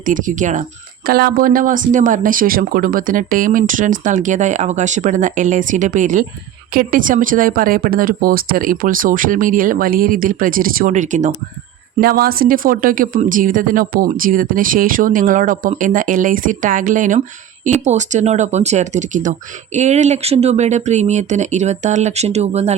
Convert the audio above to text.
എത്തിയിരിക്കുകയാണ്. കലാഭവൻ നവാസിന്റെ മരണശേഷം കുടുംബത്തിന് ടേം ഇൻഷുറൻസ് നൽകിയതായി അവകാശപ്പെടുന്ന LICയുടെ പേരിൽ കെട്ടിച്ചമച്ചതായി പറയപ്പെടുന്ന ഒരു പോസ്റ്റർ ഇപ്പോൾ സോഷ്യൽ മീഡിയയിൽ വലിയ രീതിയിൽ പ്രചരിച്ചുകൊണ്ടിരിക്കുന്നു. നവാസിന്റെ ഫോട്ടോയ്ക്കൊപ്പം ജീവിതത്തിനൊപ്പവും ജീവിതത്തിന് ശേഷവും നിങ്ങളോടൊപ്പം എന്ന LIC tag ലൈനും ഈ പോസ്റ്ററിനോടൊപ്പം ചേർത്തിരിക്കുന്നു. 7 ലക്ഷം രൂപയുടെ പ്രീമിയത്തിന് 26 ലക്ഷം രൂപ.